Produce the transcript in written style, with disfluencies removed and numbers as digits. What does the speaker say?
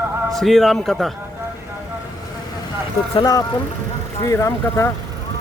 श्रीराम कथा. तर चला, आपण श्रीरामकथा.